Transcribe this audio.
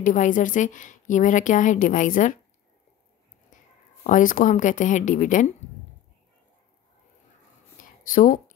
Divisor से। ये मेरा क्या है, डिवाइज़र, और इसको हम कहते हैं डिविडेंड। सो।